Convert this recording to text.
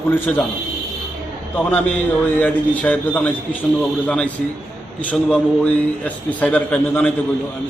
পুলিশে জানাও। তখন আমি ওই এডিজি সাহেবকে জানাইছি, কৃষ্ণবাবুরে জানাইছি, কৃষ্ণবাবু ওই এসপি সাইবার ক্রাইমে জানাইতে কইল। আমি।